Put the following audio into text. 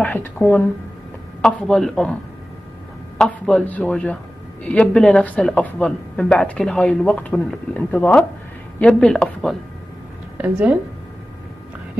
راح تكون أفضل أم، أفضل زوجة، يبي لنفسه الأفضل من بعد كل هاي الوقت والانتظار، يبي الأفضل. إنزين.